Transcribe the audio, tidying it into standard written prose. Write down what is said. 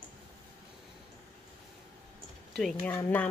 สวยงามน้ำ